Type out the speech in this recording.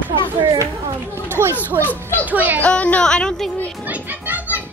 For toys. No, I don't think we.